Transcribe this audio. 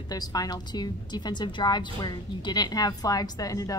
Those final two defensive drives where you didn't have flags that ended up.